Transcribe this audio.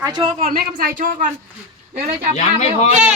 อ่ะโชว์ก่อนแม่กำไสโชว์ก่อน เดี๋ยวเราจะเอา ยังไม่พอ ภาเร็ว